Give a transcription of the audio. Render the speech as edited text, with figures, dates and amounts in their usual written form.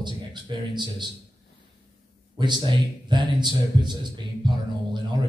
Experiences, which they then interpret as being paranormal in origin.